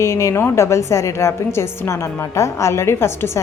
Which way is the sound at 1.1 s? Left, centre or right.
Left.